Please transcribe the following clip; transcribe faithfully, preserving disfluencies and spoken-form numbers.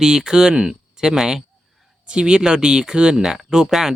ดีขึ้น ใช่ไหม ชีวิตเราดีขึ้นน่ะ รูปร่าง